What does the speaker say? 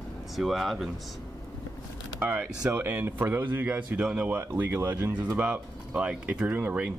See what happens. Alright, so, and for those of you guys who don't know what League of Legends is about, like, if you're doing a ranked